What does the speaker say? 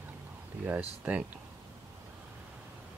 What do you guys think?